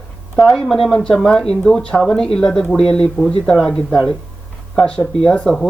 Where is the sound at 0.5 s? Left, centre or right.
Centre.